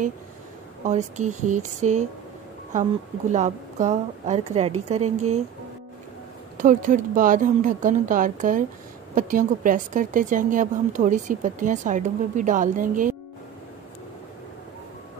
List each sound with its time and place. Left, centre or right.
0.8 s speech: right
6.6 s speech: right